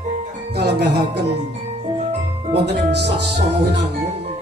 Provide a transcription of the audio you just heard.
Kalenggahaken wonten ing sasana winangun.